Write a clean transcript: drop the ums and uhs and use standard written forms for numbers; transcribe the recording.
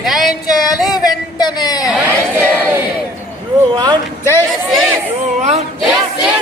న్యాయం చేయాలి వెంటనే. You want justice. You want.